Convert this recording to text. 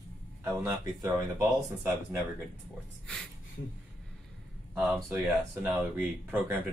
I will not be throwing the ball since I was never good at sports. So now that we programmed